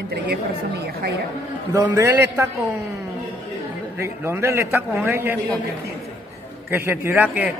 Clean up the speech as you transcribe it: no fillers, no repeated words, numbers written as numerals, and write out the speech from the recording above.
Entre Jefferson y Yajaira. Donde él está con ella es porque que sentirá que.